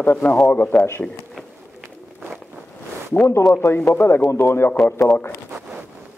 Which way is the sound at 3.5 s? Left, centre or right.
Left.